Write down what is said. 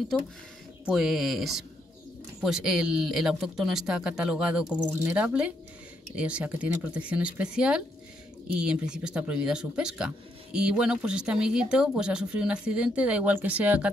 Pues el autóctono está catalogado como vulnerable, o sea que tiene protección especial y en principio está prohibida su pesca. Y bueno, pues este amiguito pues ha sufrido un accidente, da igual que sea.